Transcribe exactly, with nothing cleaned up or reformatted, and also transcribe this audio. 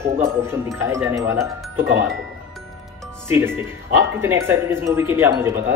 होगा पोर्शन दिखाया जाने वाला तो कमाल होगा। सीरियसली आप कितने एक्साइटेड इस मूवी के लिए आप मुझे बता।